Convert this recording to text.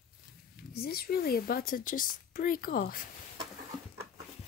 Is this really about to just break off?